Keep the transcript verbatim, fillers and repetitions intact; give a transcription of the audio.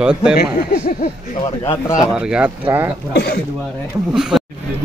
Sote, Mas. Tawar gatra. Tawar gatra. Kurang dua ribu.